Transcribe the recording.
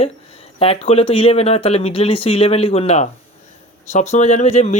Add করলে তো 11 হয়, তাহলে মিডলে নিশ্চয়ই 11 লিখবো না। সবসময় জানবে যে।